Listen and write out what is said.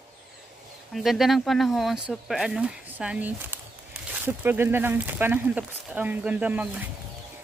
Ang ganda ng panahon, super ano, sunny. Super ganda ng panahon, tapos ang ganda mag